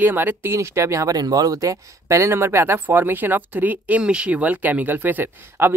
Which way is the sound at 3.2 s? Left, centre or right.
Right.